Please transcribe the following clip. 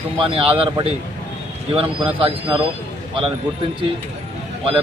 కుటుంబాన్ని ఆధారపడి జీవనం కొనసాగిస్తున్నారో వాళ్ళని గుర్తించి వాళ్ళ.